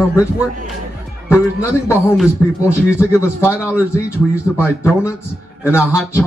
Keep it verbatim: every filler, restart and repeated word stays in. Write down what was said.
Bridgeport. There was nothing but homeless people. She used to give us five dollars each. We used to buy donuts and a hot chocolate.